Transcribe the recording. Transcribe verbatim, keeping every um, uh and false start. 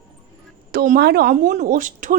তোমার অমন ওষ্ঠ।